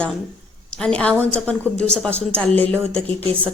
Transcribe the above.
आणि आहोंचं पण खूप दिवसापासून चाललेलं होतं की केस.